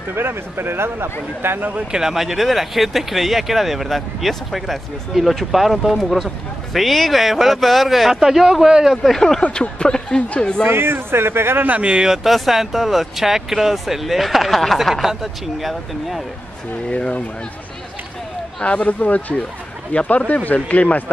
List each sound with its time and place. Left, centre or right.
0.1 s speech: right
1.9 s speech: centre
2.1 s speech: centre
9.4 s speech: left
10.6 s speech: right
11.8 s speech: right
12.1 s speech: centre
18.6 s speech: left